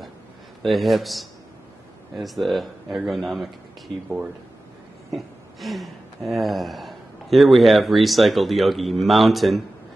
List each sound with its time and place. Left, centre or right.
0.6 s speech: centre
5.1 s speech: centre